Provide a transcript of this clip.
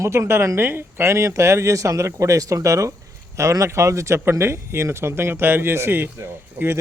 అమ్ముతుంటారండి, కానీ ఈయన తయారు చేసి అందరికి కూడా ఇస్తుంటారు. ఎవరైనా కావాలంటే చెప్పండి. ఈయన సొంతంగా తయారు చేసి ఈ విధంగా.